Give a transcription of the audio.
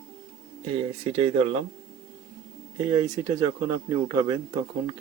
এই আইসিটাই ধরলাম। এই আইসিটা যখন আপনি উঠাবেন তখন